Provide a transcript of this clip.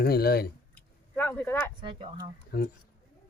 นี่เลย ล่างพี่ก็ได้ ใส่จ่อเฮา ทั้ง